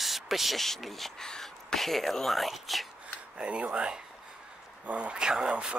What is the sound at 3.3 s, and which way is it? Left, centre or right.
Speech, centre.